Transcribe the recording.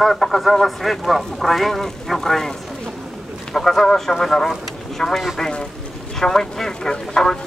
Показала світло Україні і українцям. Показала, що ми народ, що ми єдині, що ми тільки у боротьбі.